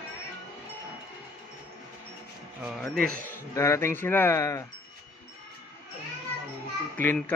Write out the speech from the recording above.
Oh, at least darating sila. Clean.